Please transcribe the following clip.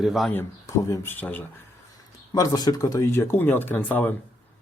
Nagrywaniem, powiem szczerze. Bardzo szybko to idzie, kół nie odkręcałem.